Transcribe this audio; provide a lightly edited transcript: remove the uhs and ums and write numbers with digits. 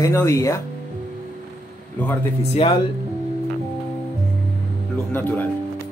Pleno día, luz artificial, luz natural.